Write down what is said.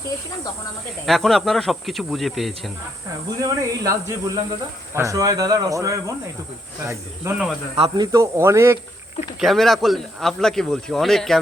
চেয়েছিলাম, তখন আমাকে দেয়। এখন আপনারা সবকিছু বুঝে পেয়েছেন। হ্যাঁ, বুঝে মানে এই লাস্ট যে বললাম দাদা, অসহায় দাদার অসহায় বোন, এইটুকুই। একদম। ধন্যবাদ দাদা। আপনি তো অনেক ক্যামেরা করলেন, আপনাকে বলছি অনেক।